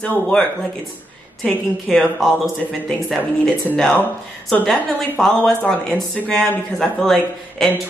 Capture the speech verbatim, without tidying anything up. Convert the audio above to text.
Still work. Like, it's taking care of all those different things that we needed to know. So definitely follow us on Instagram, because I feel like in